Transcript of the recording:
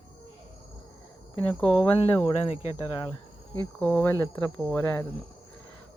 പിന്നെ കോവലിന്റെ കൂടെ നിൽക്കട്ടെ ഒരാൾ. ഈ കോവൽ എത്ര പോരായിരുന്നു.